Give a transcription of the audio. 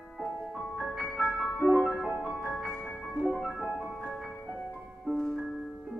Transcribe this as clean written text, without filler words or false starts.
(no speech)